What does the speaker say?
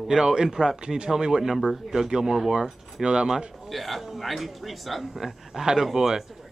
You know, in prep, can you tell me what number Doug Gilmour wore? You know that much? Yeah, 93, son. Attaboy.